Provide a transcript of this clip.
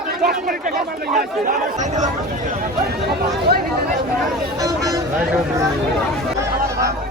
10 কোটি টাকা মাল।